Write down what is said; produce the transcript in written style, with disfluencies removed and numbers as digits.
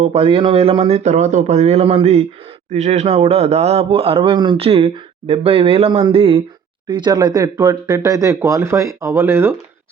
15,000 మంది, తర్వాత 10,000 మంది తీసేసినా కూడా దాదాపు 60 నుంచి 70,000 మంది టీచర్లు అయితే టెట్ అయితే క్వాలిఫై అవ్వలేదు.